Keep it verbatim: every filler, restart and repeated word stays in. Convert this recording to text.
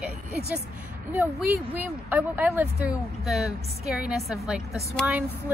It's just, you know, we, we, I, I lived through the scariness of like the swine flu.